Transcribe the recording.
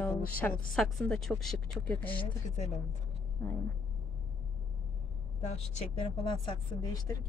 Olursa olsun. Saksın da çok şık, çok yakıştı. Evet, güzel oldu. Aynen. Daha şu çiçeklerin falan saksını değiştirir.